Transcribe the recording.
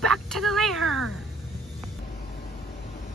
Back to the lair!